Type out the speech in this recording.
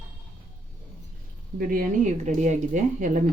ಬಿರಿಯಾನಿ ಈಗ ರೆಡಿಯಾಗಿದೆ ಎಲ್ಲ.